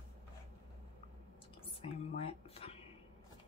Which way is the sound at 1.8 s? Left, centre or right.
Centre.